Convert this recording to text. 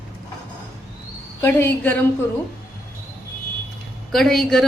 कढई गरम करू. कढई गरम.